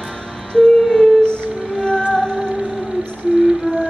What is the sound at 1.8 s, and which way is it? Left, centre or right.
Music, left.